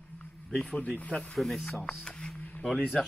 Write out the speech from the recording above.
Mais il faut des tas de connaissances. Alors, les